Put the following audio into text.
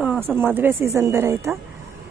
So ಮದುವೆ season ಬೇರೆ ಐತಾ.